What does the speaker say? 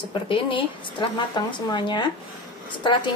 Seperti ini setelah matang semuanya. Setelah.